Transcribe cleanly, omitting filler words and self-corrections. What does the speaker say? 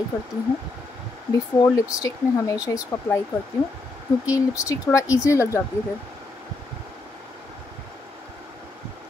करती हूँ। Before lipstick मैं हमेशा इसको अप्लाई करती हूँ क्योंकि लिपस्टिक थोड़ा ईजीली लग जाती है फिर।